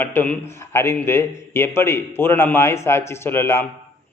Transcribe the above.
மட்டும் அறிந்து எப்படி பூரணமாய் சாட்சி சொல்லலாம்?